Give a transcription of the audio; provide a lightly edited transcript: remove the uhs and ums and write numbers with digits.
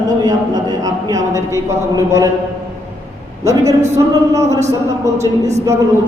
নবী আপনি আমাদেরকে এই কথাগুলো বলেন। নবী করিম সাল্লাল্লাহু আলাইহি সাল্লাম বলছেন, ইসবাগুল।